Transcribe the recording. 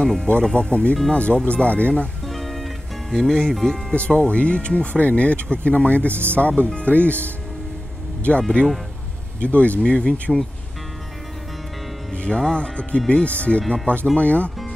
No Bora Vó Comigo nas obras da Arena MRV. Pessoal, ritmo frenético aqui na manhã desse sábado, 3 de abril de 2021. Já aqui bem cedo, na parte da manhã,